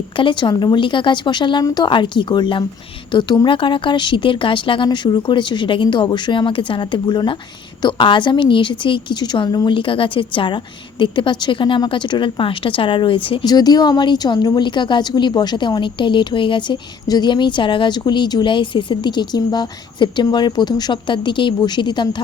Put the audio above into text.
শীতকালে চন্দ্রমল্লিকা গাছ বসালাম তো আর কি করলাম। তো তোমরা কারা কারা শীতের গাছ লাগানো শুরু করেছো সেটা কিন্তু অবশ্যই আমাকে জানাতে ভুলো না। তো আজ আমি নিয়ে এসেছি কিছু চন্দ্রমল্লিকা গাছের চারা। দেখতে পাচ্ছ এখানে আমার কাছে টোটাল 5টা চারা রয়েছে। যদিও আমার এই চন্দ্রমল্লিকা গাছগুলি বসাতে অনেকটাই লেট হয়ে গেছে। যদি আমি এই চারা গাছগুলি জুলাইয়ের শেষের দিকে কিংবা সেপ্টেম্বরের প্রথম সপ্তাহের দিকেই বসিয়ে দিতাম।